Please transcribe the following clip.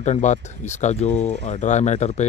बात, इसका जो ड्राई मैटर पे।